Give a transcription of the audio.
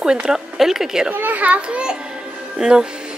Encuentro el que quiero. No.